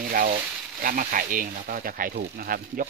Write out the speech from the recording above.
นี่เรารับมาขายเองเราก็จะขายถูกนะครับยก